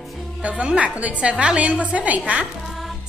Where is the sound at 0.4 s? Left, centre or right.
Right.